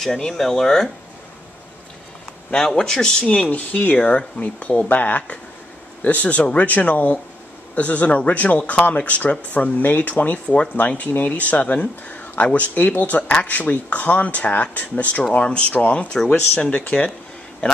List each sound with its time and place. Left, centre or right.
0.0 s speech: centre
2.5 s speech: centre; by 4.0 s left
4.0 s speech: left
15.7 s speech: left